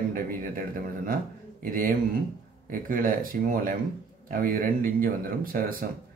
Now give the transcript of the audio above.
வீதத்தை எடுத்தோம்னு சொன்னால் இது எம், கீழே சிமோல் எம், அவை ரெண்டு இங்கே வந்துடும் சரசம்.